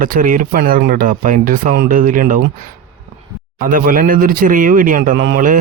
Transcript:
ചെറിയൊരു പണി നടക്കുന്നുണ്ട് കേട്ടോ. അപ്പോൾ അതിന്റെ ഒരു സൗണ്ട് ഇതിലുണ്ടാവും. അതേപോലെ തന്നെ ഇതൊരു ചെറിയ വീഡിയോ കേട്ടോ. നമ്മൾ